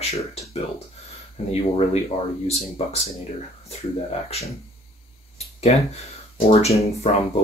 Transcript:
Pressure to build, and that you really are using buccinator through that action. Again, origin from